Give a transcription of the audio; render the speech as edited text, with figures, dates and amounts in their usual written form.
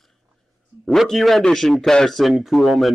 Rookie rendition, Karson Kuhlman